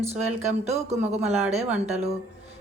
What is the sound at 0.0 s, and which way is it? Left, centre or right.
Speech, centre.